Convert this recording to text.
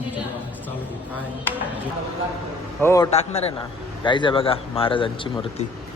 हो, टाकणार आहे ना. गाईज, आहे बघा महाराजांची मूर्ती.